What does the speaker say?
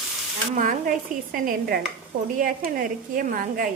மாங்காய் சீசன் என்றால் பொடியாக நறுக்கிய மாங்காய்.